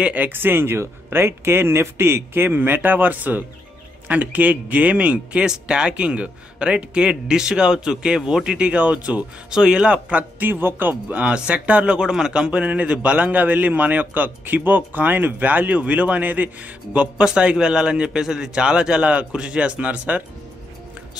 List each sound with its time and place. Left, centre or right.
0.0 s a man's voice: right